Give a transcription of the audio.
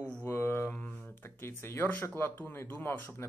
Такий цей йоршик латунний, думав, щоб не